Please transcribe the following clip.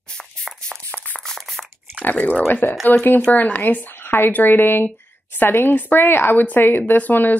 Everywhere with it. If you're looking for a nice hydrating setting spray, I would say this one is